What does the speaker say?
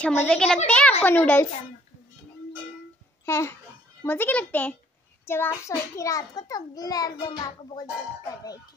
अच्छा, मज़े के लगते हैं आपको नूडल्स? हैं, मज़े के लगते हैं। जब आप सोई थी रात को तब मैं मम्मा को बहुत जिद कर रही थी।